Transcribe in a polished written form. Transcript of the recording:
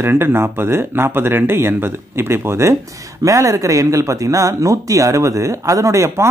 2 40, 40 2 80, இப்படி போகுது. மேலே இருக்கிற எண்கள் பார்த்தீங்கன்னா 160, அதனுடைய